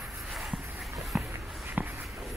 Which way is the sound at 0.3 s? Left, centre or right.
Centre.